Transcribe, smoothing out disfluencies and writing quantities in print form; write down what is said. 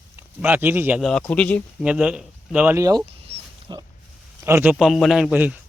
બાકી રહી ગયા, દવા ખૂટી ગઈ. મેં દવા લઈ આવું, અડધો પંપ બનાવીને પછી.